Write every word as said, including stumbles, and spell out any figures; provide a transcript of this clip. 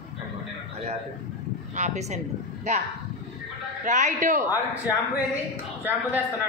అది ఆపి. ఆపేసాను. దా right. Shampoo ఏది? షాంపూ తెస్తున్నాను.